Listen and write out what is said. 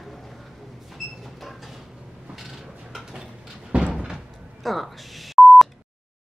Oh,